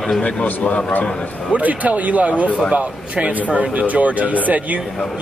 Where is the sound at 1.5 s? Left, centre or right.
Right.